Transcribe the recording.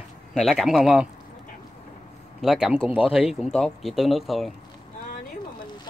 Này lá cẩm không không? Lá cẩm cũng bỏ thí cũng tốt, chỉ tưới nước thôi. Nếu mà mình.